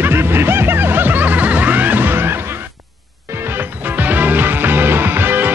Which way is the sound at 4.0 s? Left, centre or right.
Right.